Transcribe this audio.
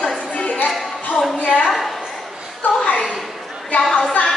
個子姐姐同樣都係又後生。